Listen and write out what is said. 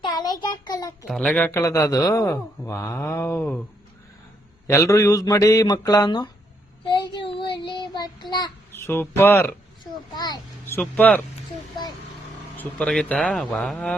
ತಲೆಗೆ ಹಾಕಲಕ್ಕೆ. ತಲೆಗೆ ಹಾಕೊಳ್ಳೋದ ಅದು? ವಾವ್, ಎಲ್ರು ಯೂಸ್ ಮಾಡಿ ಮಕ್ಕಳ ಅನ್ನು. ಮಕ್ಕಳ. Super. Super. Super. Super. Super ಆಗೈತಾ? ವಾ.